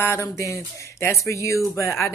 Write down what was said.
Bottom, then that's for you. But I